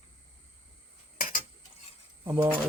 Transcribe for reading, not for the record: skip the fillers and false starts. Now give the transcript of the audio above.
Ama.